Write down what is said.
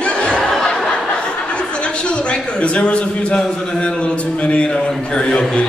It's an actual record. Because there was a few times when I had a little too many and I went karaoke.